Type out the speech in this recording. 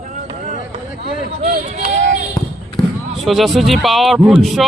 সোজাসুজি পাওয়ারফুল।